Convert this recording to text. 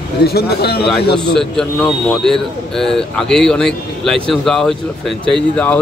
রাজস্বের জন্য মদের আগেই অনেক লাইসেন্স দেওয়া হয়েছিল, ফ্র্যাঞ্চাইজি দেওয়া।